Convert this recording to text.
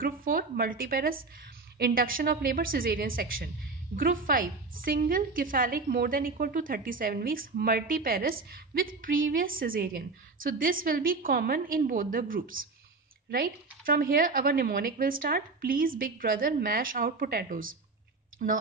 Group 4, multiparous, induction of labor, cesarean section. Group 5, single cephalic more than equal to 37 weeks, multiparous with previous cesarean. So this will be common in both the groups, right? From here our mnemonic will start. Please big brother mash out potatoes. Now